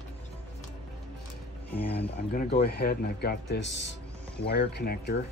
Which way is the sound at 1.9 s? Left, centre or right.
Left.